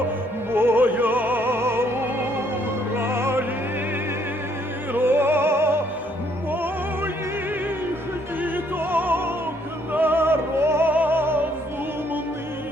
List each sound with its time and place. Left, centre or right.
0.5 s music: right
3.0 s opera: right
4.9 s music: right
6.5 s opera: right
8.4 s opera: right
9.9 s music: right